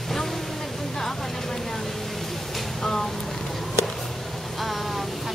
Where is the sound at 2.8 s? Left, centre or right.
Centre.